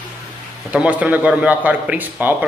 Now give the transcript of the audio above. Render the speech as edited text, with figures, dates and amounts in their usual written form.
Eu tô mostrando agora o meu aquário principal para